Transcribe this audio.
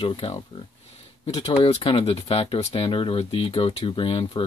Digital caliper. Mitutoyo is kind of the de facto standard or the go-to brand for